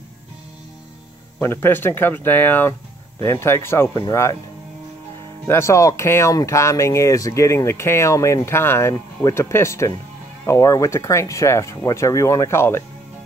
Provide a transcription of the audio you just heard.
When the piston comes down, the intake's open, right? That's all cam timing is, getting the cam in time with the piston or with the crankshaft, whichever you want to call it.